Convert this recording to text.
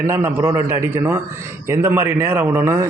என்னென்ன ப்ராடக்ட் அடிக்கணும், எந்த மாதிரி நேரம் விடணும்.